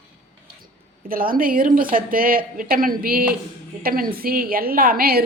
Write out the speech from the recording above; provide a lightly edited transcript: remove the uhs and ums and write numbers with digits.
இதில் வந்து இரும்பு சத்து, vitamin B, vitamin C எல்லாமே.